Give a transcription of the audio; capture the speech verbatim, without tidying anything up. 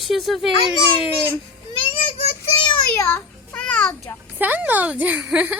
Yusuf Evrim. Beni götürüyor. Sana alacağım. Sen mi alacaksın?